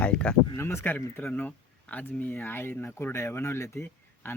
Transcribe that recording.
ऐका. नमस्कार मित्रांनो, आज मी आईना कुरड्या बनवल्या ती. आणि.